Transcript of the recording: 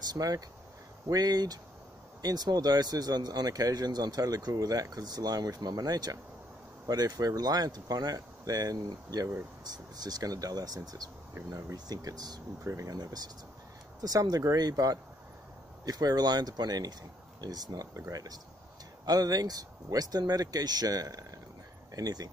Smoke weed in small doses on occasions. I'm totally cool with that because it's aligned with Mama Nature. But if we're reliant upon it, then yeah, it's just going to dull our senses, even though we think it's improving our nervous system to some degree. But if we're reliant upon anything, it's not the greatest. Other things, Western medication, anything.